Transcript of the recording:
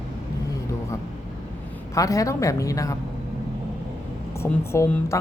นี่ดูครับ พระแท้ต้องแบบนี้นะครับ คมๆ